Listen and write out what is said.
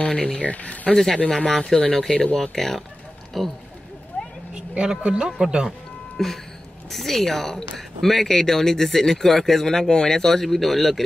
On in here. I'm just happy my mom feeling okay to walk out. Oh. Got a kadunk. See y'all. Mary Kay don't need to sit in the car because when I go in, that's all she be doing, looking.